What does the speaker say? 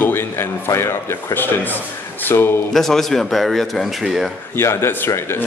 Go in and fire up their questions. So that's always been a barrier to entry, yeah. Yeah, that's right. That's